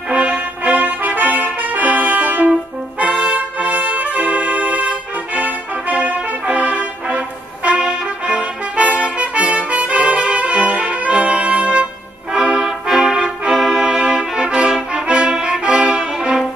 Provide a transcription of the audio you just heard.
(no speech)